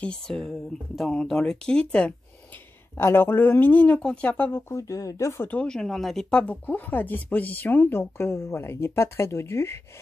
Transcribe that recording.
Dans le kit. Alors le mini ne contient pas beaucoup de photos, je n'en avais pas beaucoup à disposition, donc voilà, il n'est pas très dodu.